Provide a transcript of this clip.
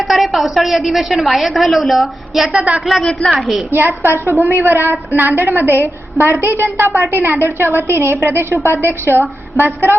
प्रकारे पावसाळी अधिवेशन वाया घालवलं याचा दाखला घेतला आहे. याच पार्श्वभूमीवर आज नांदेडमध्ये भारतीय जनता पार्टी नांदेडच्या वतीने प्रदेश उपाध्यक्ष भास्करराव.